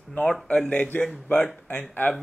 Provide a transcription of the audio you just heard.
Not a legend but an